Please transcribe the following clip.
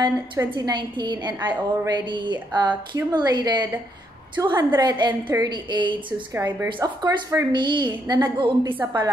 2019 and I already accumulated 238 subscribers. Of course, for me, na nag-uumpisa pa.